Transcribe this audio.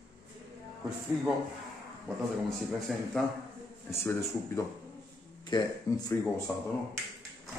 Quel frigo, guardate come si presenta e si vede subito che è un frigo usato, no?